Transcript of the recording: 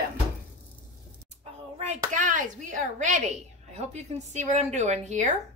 All right, guys, we are ready. I hope you can see what I'm doing here.